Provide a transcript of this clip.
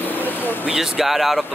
We just got out of the